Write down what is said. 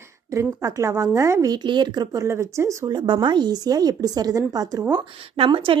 Drink பார்க்கலாம் வாங்க. வீட்லேயே இருக்கிற பொருளை வச்சு சுலபமாக ஈஸியாக எப்படி செய்கிறதுன்னு பார்த்துருவோம். நம்ம சேனல்.